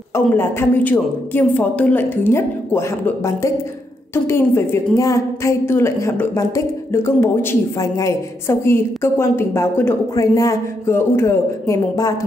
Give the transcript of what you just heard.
Ông là tham mưu trưởng kiêm phó tư lệnh thứ nhất của hạm đội Baltic. Thông tin về việc Nga thay tư lệnh hạm đội Baltic được công bố chỉ vài ngày sau khi cơ quan tình báo quân đội Ukraine GUR ngày 3 tháng